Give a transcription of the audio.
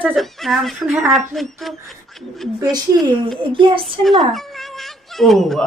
আচ্ছা, না, মানে আপনি একটু বেশি এগিয়ে আসছেন না? ও।